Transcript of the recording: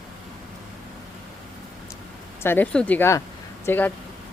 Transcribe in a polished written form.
자, 랩소디가 제가